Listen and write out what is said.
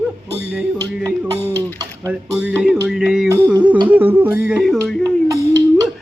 Oley, oley, o. Oley, oley, o. Oley, oley, o.